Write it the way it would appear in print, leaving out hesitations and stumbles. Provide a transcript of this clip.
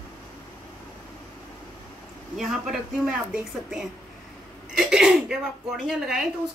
यहाँ पर रखती हूँ मैं, आप देख सकते हैं। जब आप कौड़ियाँ लगाएं तो उस